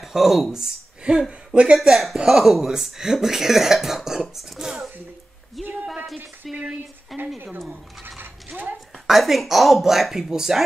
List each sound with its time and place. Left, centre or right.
0.0 s speech: centre
1.8 s speech: centre
5.6 s a sound: centre
6.4 s a woman's voice: centre
8.2 s a sound: right
9.0 s speech: centre